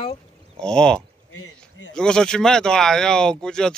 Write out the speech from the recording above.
哦，如果说去卖的话，要估计要。